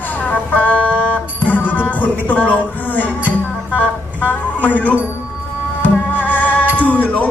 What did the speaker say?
แม่มึงทุกคนไม่ต้องร้องไห้ ไม่ลูก เจ้าอย่าร้อง